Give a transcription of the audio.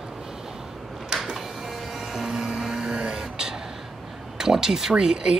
All right. 23, 8